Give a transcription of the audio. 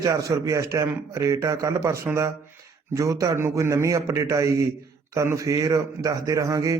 400 روپے اس ٹائم ریٹ آ کل پرسوں دا۔ جو تہانوں کوئی نویں اپ ڈیٹ آئے گی، تہانوں فیر دسدے رہاں گے۔